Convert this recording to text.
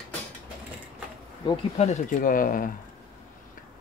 요 기판에서 제가